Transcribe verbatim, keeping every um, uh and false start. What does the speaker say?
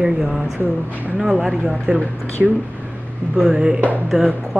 Y'all too. I know a lot of y'all said it was cute, but the quality.